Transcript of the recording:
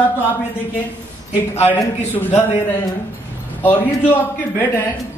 तो आप ये देखिए एक आयरन की सुविधा दे रहे हैं। और ये जो आपके बेड हैं।